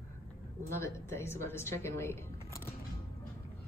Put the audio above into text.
Love it that he's above his check-in weight.